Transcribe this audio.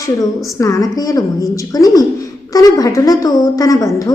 స్నానక్రియలు ముగించుకుని తన భటులతో తన బంధువులతో.